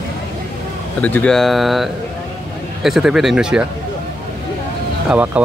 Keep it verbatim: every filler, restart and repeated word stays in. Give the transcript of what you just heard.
Ada juga S C T V dan Indonesia. Awak-awak.